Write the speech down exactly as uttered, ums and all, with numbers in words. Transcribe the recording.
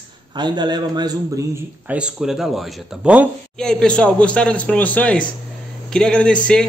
Ainda leva mais um brinde à escolha da loja, tá bom? E aí, pessoal, gostaram das promoções? Queria agradecer.